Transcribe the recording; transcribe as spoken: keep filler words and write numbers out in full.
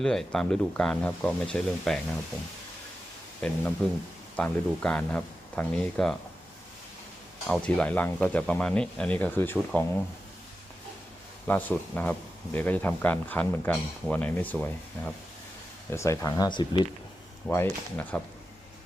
รื่อยๆ ตามฤดูกาลครับ ก็ไม่ใช่เรื่องแปลกนะครับผม เป็นน้ำผึ้งตามฤดูกาลนะครับ ทางนี้ก็ เอาทีหลายลังก็จะประมาณนี้ อันนี้ก็คือชุดของ ล่าสุดนะครับ เดี๋ยวก็จะทำการคั้นเหมือนกัน หัวไหนไม่สวยนะครับ จะใส่ถัง ห้าสิบ ลิตรไว้นะครับ